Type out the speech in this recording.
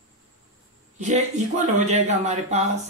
ये इक्वल हो जाएगा हमारे पास।